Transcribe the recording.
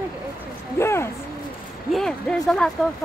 Yes, there's a lot of.